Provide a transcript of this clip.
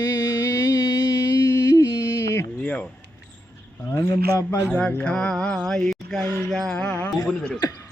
અન બાપા ખાઈ કઈ.